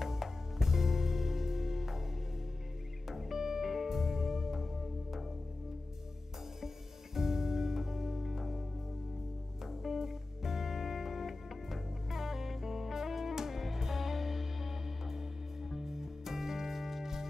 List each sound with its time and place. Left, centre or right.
0.0 s music: centre
3.1 s music: centre
7.2 s music: centre
9.7 s music: centre